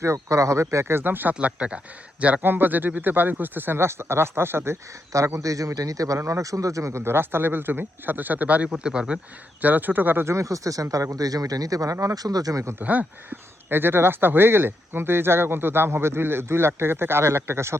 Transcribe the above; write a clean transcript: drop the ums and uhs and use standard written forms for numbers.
করা হবে। প্যাকেজ দাম 7 লাখ টাকা। যারা কম বাজেটের ভিতরে বাড়ি খুঁজতেছেন রাস্তার সাথে, তারা কিন্তু এই জমিটা নিতে পারেন। অনেক সুন্দর জমি কিন্তু, রাস্তা লেভেল জমি, সাথে সাথে বাড়ি করতে পারবেন। যারা ছোটোখাটো জমি খুঁজতেছেন তারা কিন্তু এই জমিটা নিতে পারেন। অনেক সুন্দর জমি কিন্তু। হ্যাঁ, এই যেটা রাস্তা হয়ে গেলে কিন্তু এই জায়গা কিন্তু দাম হবে 2 লাখ টাকা থেকে 2.5 লাখ টাকা।